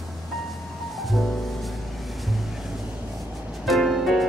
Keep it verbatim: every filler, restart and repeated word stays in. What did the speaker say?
(no speech)